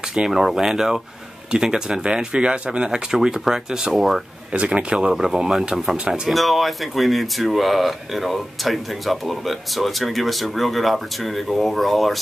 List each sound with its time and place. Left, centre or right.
0.1 s speech: centre
4.7 s speech: centre
6.3 s speech: centre